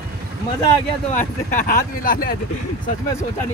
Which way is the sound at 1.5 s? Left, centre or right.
Left.